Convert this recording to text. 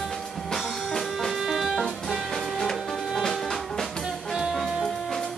(no speech)